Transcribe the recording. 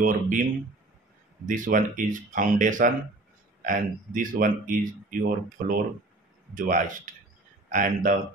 Your beam, this one is foundation, and this one is your floor joist, and the